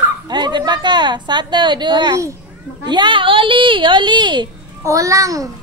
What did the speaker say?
Ayo, tebak, Kak. Satu, dua. Oli. Ya, oli, oli. Olang.